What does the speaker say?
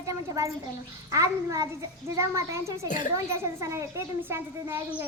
मोठ्या बालमित्रांनो, आज मी तुम्हाला जिजाऊ माता यांच्याविषयी काही दोन चार शब्द सांगणार आहे, ते तुम्ही शांततेने ऐकून घ्या.